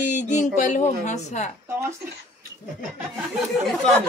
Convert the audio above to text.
Ding pal ho ha sa.